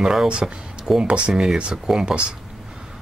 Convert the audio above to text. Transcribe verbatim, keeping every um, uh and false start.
Нравился. Компас имеется, компас.